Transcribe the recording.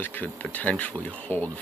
This could potentially hold